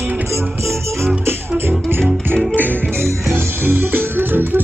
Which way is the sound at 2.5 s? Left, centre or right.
Right.